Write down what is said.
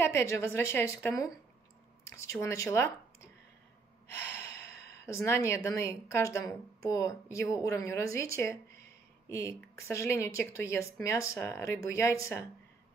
Опять же, возвращаюсь к тому, с чего начала. Знания даны каждому по его уровню развития. И, к сожалению, те, кто ест мясо, рыбу, яйца,